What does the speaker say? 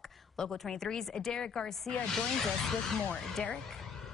Local 23's Derek Garcia joins us with more. Derek?